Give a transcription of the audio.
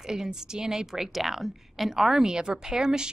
Against DNA breakdown, an army of repair machines.